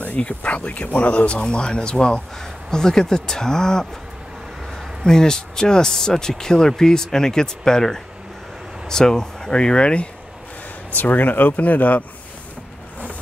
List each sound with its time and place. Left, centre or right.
0.0 s speech: left
5.0 s speech: centre
10.9 s speech: left